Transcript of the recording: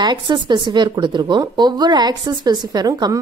Access specifier கொடுத்துருக்கோம். ஒவ்வொரு access ஸ்பெசிஃபையரும்.